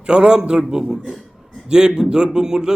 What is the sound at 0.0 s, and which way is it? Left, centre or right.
A man's voice, right.